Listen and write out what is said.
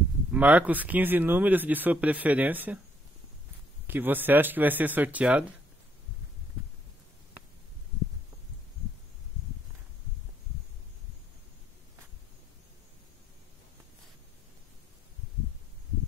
Marca os 15 números de sua preferência que você acha que vai ser sorteado.